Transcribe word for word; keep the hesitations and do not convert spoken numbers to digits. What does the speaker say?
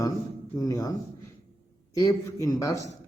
Union F inverse.